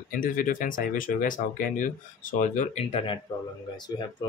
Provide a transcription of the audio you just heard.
In this video friends, I will show you guys how can you solve your internet problem guys. You have